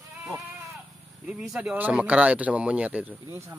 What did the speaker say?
Oh, ini bisa diolah ini. Sama Kera itu, sama monyet itu. Ini sama.